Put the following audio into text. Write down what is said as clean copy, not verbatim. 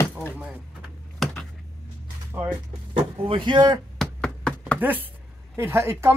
Oh man. All right, over here, this it comes.